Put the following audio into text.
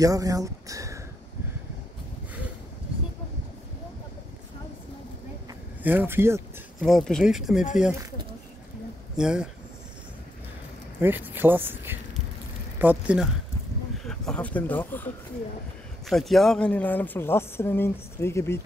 Jahre alt. Ja, Fiat. Da war beschriftet mit Fiat. Ja. Richtig Klassik. Patina. Auch auf dem Dach. Seit Jahren in einem verlassenen Industriegebiet.